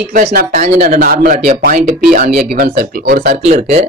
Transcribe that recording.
Equation of tangent and normal at a point P on a given circle. ஒரு circle இருக்கு.